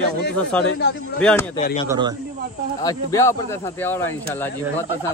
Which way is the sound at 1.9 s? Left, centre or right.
Centre.